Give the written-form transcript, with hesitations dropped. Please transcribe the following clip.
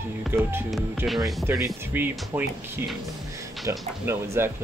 You go to generate 33 point cube. Don't know exactly.